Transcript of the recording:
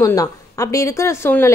தான். அப்படி இருக்கிற சூழ்நிலை.